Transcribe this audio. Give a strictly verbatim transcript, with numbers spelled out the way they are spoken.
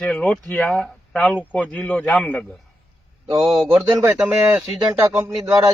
છે લોઠિયા, તાલુકો જિલ્લો જામનગર. તો ગોરધનભાઈ, તમે સિજન્ટા કંપની દ્વારા.